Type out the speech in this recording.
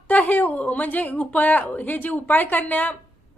तर हे म्हणजे उपाय, हे जे उपाय करण्या.